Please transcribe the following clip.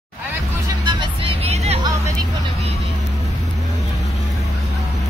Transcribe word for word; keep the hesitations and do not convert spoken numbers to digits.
Ajme, kužim da me svi vide, ali me niko ne vidi.